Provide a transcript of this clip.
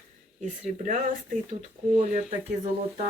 І сріблястий тут колір, такий золота.